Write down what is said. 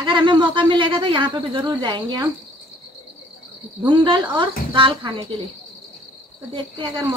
अगर हमें मौका मिलेगा तो यहाँ पे भी ज़रूर जाएंगे हम ढुंगल और दाल खाने के लिए। तो देखते हैं अगर।